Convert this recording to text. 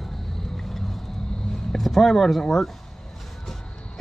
If the pry bar doesn't work,